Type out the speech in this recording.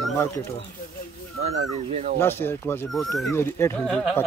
The market last year it was about nearly 800.